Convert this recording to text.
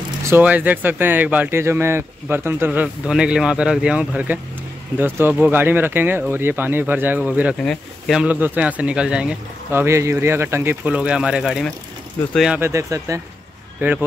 So guys देख सकते हैं एक बाल्टी जो मैं बर्तन तो धोने के लिए वहाँ पे रख दिया हूँ भर के दोस्तों। अब वो गाड़ी में रखेंगे और ये पानी भर जाएगा वो भी रखेंगे, फिर हम लोग दोस्तों यहाँ से निकल जाएंगे। तो अभी ये यूरिया का टंकी फुल हो गया हमारे गाड़ी में दोस्तों। यहाँ पे देख सकते हैं पेड़ पौधे।